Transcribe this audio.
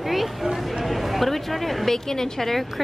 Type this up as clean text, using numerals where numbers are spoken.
What do we order? Bacon and cheddar.